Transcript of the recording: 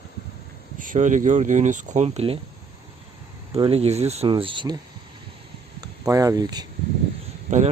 Şöyle gördüğünüz komple böyle geziyorsunuz içine. Baya büyük. Ben her